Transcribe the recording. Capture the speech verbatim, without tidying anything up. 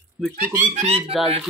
मिट्टू को भी फीड डाल देते।